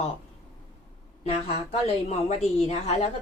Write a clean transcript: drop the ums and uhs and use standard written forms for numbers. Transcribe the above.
นะคะ ก็เลยมองว่าดีนะคะ แล้วก็